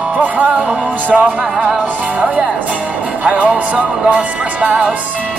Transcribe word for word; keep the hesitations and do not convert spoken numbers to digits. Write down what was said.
Foreclosed on my house. Oh yes, I also lost my spouse.